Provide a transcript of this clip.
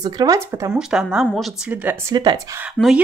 Закрывать, потому что она может слетать. Но